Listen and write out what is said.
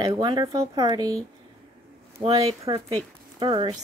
A wonderful party. What a perfect verse.